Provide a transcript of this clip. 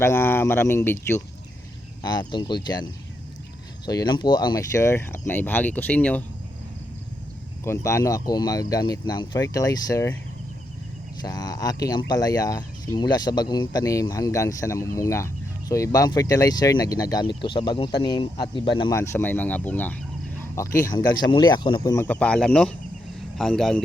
Maraming video tungkol dyan. So yun lang po ang may share at maibahagi ko sa inyo kung paano ako maggamit ng fertilizer sa aking ampalaya simula sa bagong tanim hanggang sa namumunga. So iba ang fertilizer na ginagamit ko sa bagong tanim at iba naman sa may mga bunga. Okay, hanggang sa muli, ako na po yung magpapaalam, no? Hanggang